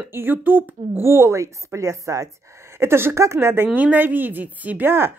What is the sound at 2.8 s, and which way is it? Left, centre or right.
Speech, right.